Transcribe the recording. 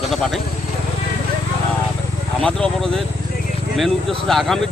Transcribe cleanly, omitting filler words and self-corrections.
পাঠাই। আর আমাদের অবরোধের মেন উদ্দেশ্য আগামী।